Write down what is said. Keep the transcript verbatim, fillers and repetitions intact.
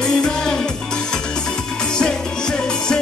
Me. Se, se, se.